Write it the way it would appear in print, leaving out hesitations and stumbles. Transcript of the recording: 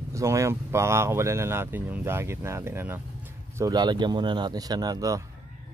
So ngayon, pakakawalan na natin yung dagit natin, ano. So lalagyan muna natin siya na to.